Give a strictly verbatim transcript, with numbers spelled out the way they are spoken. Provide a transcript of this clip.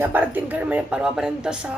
परत तीन म्हणजे परवापर्यंत सहा.